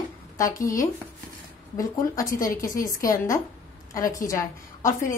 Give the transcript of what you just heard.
ताकि ये बिल्कुल अच्छी तरीके से इसके अंदर रखी जाए। और फिर।